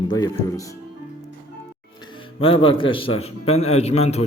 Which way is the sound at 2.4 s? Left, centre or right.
Left.